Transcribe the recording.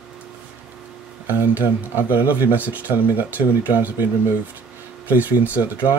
And I've got a lovely message telling me that too many drives have been removed. Please reinsert the drive.